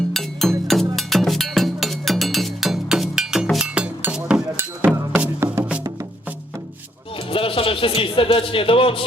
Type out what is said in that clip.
Zapraszamy wszystkich serdecznie, dołączcie.